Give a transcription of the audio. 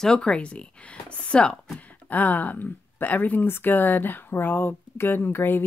So crazy. So, but everything's good. We're all good and gravy.